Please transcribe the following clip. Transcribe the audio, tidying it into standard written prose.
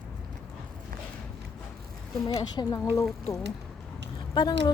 Tumaya siya ng lotto. Parang